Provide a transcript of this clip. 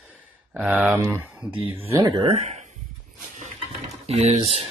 The vinegar is